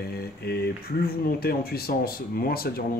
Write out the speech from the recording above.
Et plus vous montez en puissance, moins ça dure longtemps.